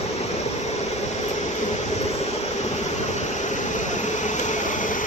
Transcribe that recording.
(no speech)